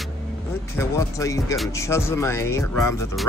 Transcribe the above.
Okay, what are you getting? Chesame rhymes with